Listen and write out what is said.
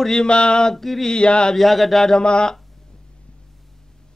Purimā kiriyābyākatā dhammā.